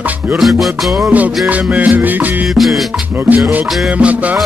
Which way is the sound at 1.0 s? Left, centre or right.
Right.